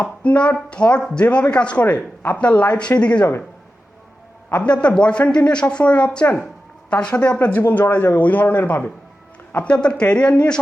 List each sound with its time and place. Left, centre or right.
0.0 s a woman's voice: left
4.5 s a woman's voice: centre
9.6 s speech: centre